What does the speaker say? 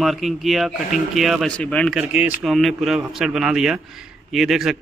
Marking किया, cutting किया, वैसे बैंड करके इसको हमने पूरा हाफ शर्ट बना दिया। ये देख सकते।